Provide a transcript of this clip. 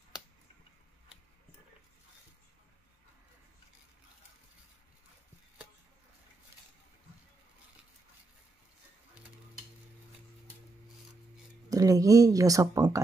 늘리기 6번까지.